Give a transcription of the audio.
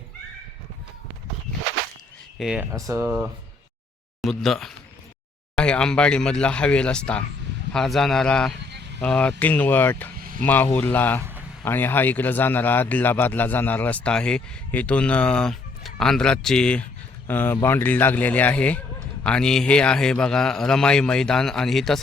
हे असं मुद्दा आहे. अंबाडीमधला हवे रस्ता हा जाणारा किनवट माहूरला आणि हा इकडं जाणारा आदिलाबादला जाणारा रस्ता आहे. इथून आंध्राची बाउंड्री लागलेली आहे. आणि हे आहे बघा रमाई मैदान आणि इथंच.